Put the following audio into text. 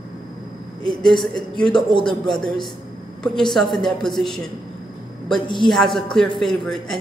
You're the older brothers. Put yourself in their position. But he has a clear favorite, and